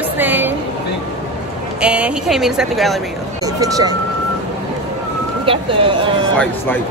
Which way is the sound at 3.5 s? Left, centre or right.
Centre.